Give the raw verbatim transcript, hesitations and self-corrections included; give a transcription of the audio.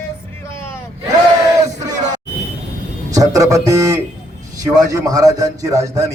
जय श्रीराम. छत्रपती शिवाजी महाराजांची राजधानी.